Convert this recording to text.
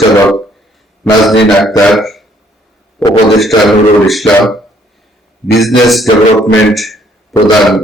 পরিচালক নাজনীন আক্তার, উপদেষ্টা Nurul Islam, business development প্রধান।